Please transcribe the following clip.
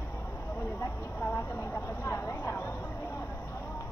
Olha, daqui pra lá também dá pra tirar legal.